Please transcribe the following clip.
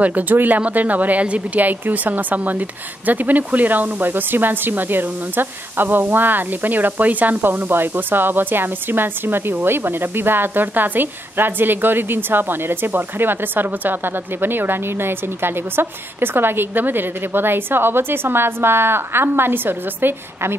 जोडीलाई मात्रै नभएर LGBTIQ सँग सम्बन्धित जति पनि खुलेर आउनुभएको श्रीमान श्रीमतीहरू हुनुहुन्छ, अब उहाँहरूले पनि एउटा पहिचान पाउनु भएको छ। अब चाहिँ हामी श्रीमान श्रीमती हो है भनेर विवाह दर्ता चाहिँ राज्यले गरिदिन्छ भनेर चाहिँ भर्खरै मात्रै सर्वोच्च अदालतले पनि एउटा निर्णय चाहिँ निकालेको छ। त्यसको लागि एकदमै धेरै धेरै बधाई छ। अब चाहिँ समाजमा आम मानिसहरू जस्तै हामी।